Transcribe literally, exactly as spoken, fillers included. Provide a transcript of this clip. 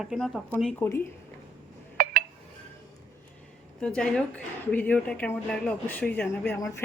থাকে না তখনই করি। তো যাই হোক, ভিডিওটা কেমন লাগলো অবশ্যই জানাবে আমার।